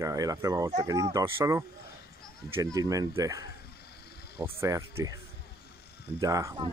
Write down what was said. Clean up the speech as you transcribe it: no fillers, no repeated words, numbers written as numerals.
È la prima volta che li indossano, gentilmente offerti da un